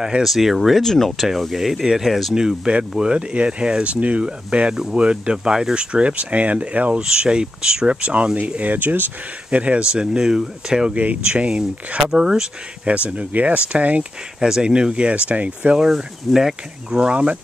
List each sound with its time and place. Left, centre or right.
0.0 s speech: centre
2.3 s speech: centre
8.7 s speech: right
9.5 s speech: right
10.9 s speech: right
12.0 s speech: centre
12.8 s speech: right; by 17.1 s centre
17.1 s speech: right